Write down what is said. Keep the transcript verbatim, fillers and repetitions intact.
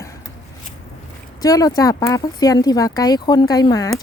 เจอเราจ้าปลาผักเสียนที่ว่าไกลคนไกลหมา